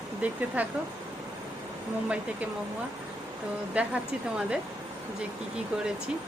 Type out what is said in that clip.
দেখতে থাকো মুম্বাই থেকে মহুয়া। তো দেখাচ্ছি তোমাদের যে কি কি করেছি।